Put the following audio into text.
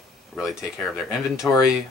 really take care of their inventory.